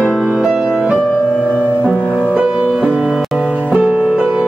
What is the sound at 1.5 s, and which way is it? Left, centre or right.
Music, left.